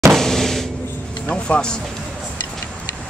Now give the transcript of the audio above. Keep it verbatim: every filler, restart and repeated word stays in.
Não faça.